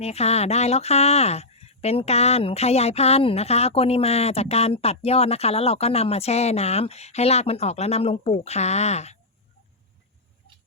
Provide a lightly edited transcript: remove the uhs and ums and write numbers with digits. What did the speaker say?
นี่ค่ะได้แล้วค่ะ เป็นการขยายพันธุ์นะคะอโกนิมาจากการตัดยอดนะคะ แล้วเราก็นำมาแช่น้ำให้รากมันออกแล้วนำลงปลูกค่ะ